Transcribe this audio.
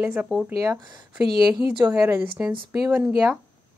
Support लिया, फिर यही जो है रेजिस्टेंस भी बन गया।